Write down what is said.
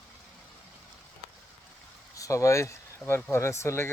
সবাই আবার ঘরে চলে।